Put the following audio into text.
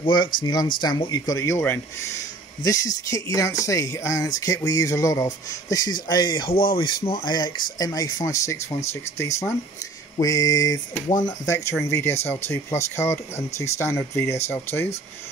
Works and you'll understand what you've got at your end. This is the kit you don't see, and it's a kit we use a lot of. This is a Huawei Smart AX MA5616 DSLAMs with one vectoring VDSL2 Plus card and two standard VDSL2s.